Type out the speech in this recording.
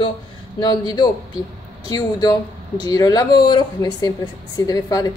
Nodi doppi, chiudo, giro il lavoro come sempre si deve fare.